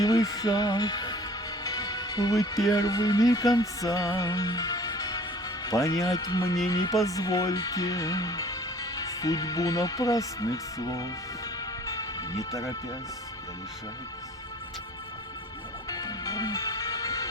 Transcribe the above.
Шаг, вы первыми конца понять мне не позвольте судьбу напрасных слов, не торопясь я лишать.